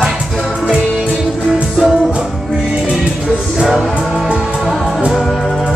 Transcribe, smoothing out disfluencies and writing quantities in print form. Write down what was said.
Like the raven so hungry neath the sky.